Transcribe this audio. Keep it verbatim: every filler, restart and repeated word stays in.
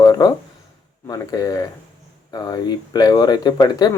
మనకి ఈ ఫ్లైఓవర్ అయితే పడితే.